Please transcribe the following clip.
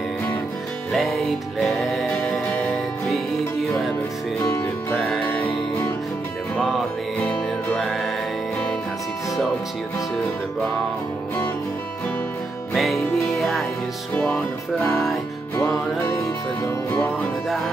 Lately, did you ever feel the pain in the morning rain as it soaks you to the bone? Maybe I just wanna fly, wanna live, I don't wanna die.